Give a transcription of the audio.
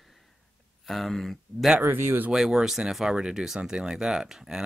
That review is way worse than if I were to do something like that. And